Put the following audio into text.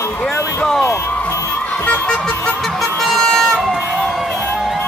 Here we go.